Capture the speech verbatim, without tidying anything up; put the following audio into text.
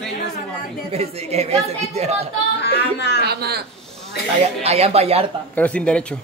Allá, allá en Vallarta. Pero sin derecho.